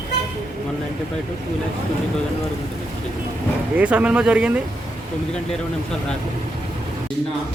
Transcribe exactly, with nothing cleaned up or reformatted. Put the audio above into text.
One ninety five to two lakhs twenty thousand వరకు ఉంటుంది. ఏ సమయంలో జరిగింది? తొమ్మిది గంటల ఇరవై నిమిషాలు రాత్రి. నిన్న.